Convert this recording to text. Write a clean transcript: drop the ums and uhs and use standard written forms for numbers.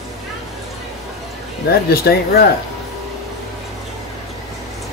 That just ain't right.